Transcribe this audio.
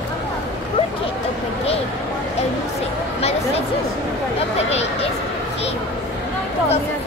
Por que eu peguei? Eu não sei. Mas eu sei que eu peguei esse aqui porque eu